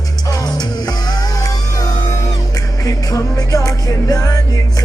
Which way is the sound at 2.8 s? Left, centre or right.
Left.